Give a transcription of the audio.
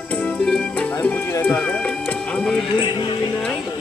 আমি বুঝি নাই তো আগে। আমি বুঝি নাই।